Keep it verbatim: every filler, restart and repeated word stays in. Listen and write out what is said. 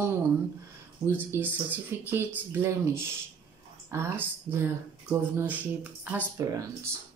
Someone with a certificate blemish as their governorship aspirant.